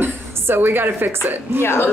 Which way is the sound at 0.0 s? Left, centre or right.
Right.